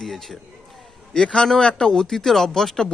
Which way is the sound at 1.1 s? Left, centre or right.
Centre.